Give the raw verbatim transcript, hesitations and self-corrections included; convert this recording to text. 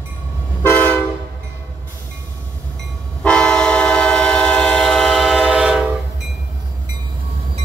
(no speech)